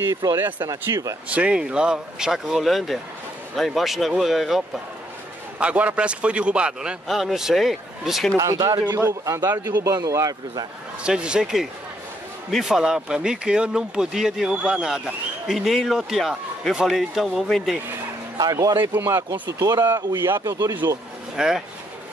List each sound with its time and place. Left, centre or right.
0.0 s speech: right
0.4 s speech: right
0.9 s speech: right
1.3 s speech: centre
5.6 s speech: centre
7.1 s speech: centre
8.5 s a man's voice: right
9.2 s speech: right
11.1 s speech: centre
18.4 s speech: right
19.8 s speech: right
20.4 s speech: right
21.4 s speech: centre